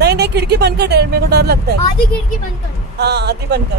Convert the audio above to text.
नहीं नहीं, खिड़की बंद कर, मेरे को डर लगता है। आधी खिड़की बंद कर। हाँ, आधी बंद कर।